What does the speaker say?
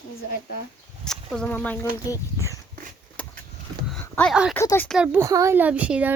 Mezarda. O zaman ben gölgeye geçiyorum. Ay arkadaşlar, bu hala bir şeyler.